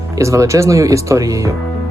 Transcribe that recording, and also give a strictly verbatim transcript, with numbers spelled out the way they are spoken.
із величезною історією.